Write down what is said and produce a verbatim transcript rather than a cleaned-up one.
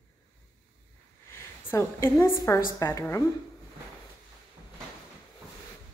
So in this first bedroom,